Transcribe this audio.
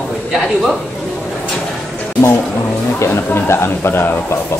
Jak aju, Bang. Mau kayak ada permintaan kepada bapak-bapak.